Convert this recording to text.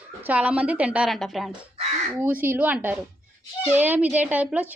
చాలామంది తింటారంట ఫ్రెండ్స్. ఊసీలు అంటారు. సేమ్ ఇదే టైప్లో.